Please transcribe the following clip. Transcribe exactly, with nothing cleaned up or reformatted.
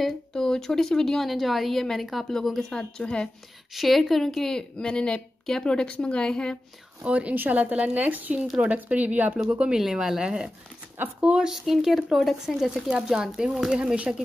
तो छोटी सी वीडियो आने जा रही है। मैंने कहा आप लोगों के साथ जो है शेयर करूं कि मैंने नए क्या प्रोडक्ट्स मंगाए हैं और इंशाअल्लाह ताला नेक्स्ट इन प्रोडक्ट्स पर रिव्यू आप लोगों को मिलने वाला है। Of course skin care products हैं, जैसे कि आप जानते होंगे हमेशा की।